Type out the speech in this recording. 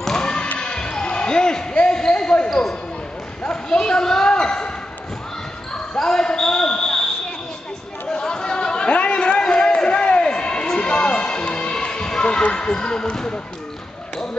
Běž! Běž, běž, Vojtu! Jsou tam, no! Dávej to tam! Hrajem, hrajem, hrajem, hrajem! Koupíme Monče taky.